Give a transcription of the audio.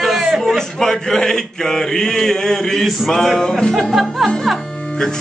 Служба грей кариеризма.